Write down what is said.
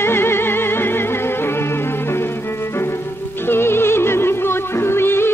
피는 꽃 그.